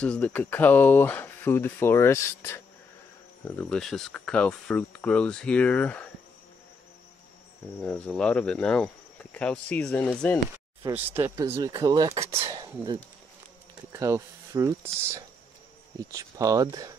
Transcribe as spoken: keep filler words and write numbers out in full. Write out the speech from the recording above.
This is the cacao food forest. The delicious cacao fruit grows here. And there's a lot of it now. Cacao season is in. First step is we collect the cacao fruits, each pod.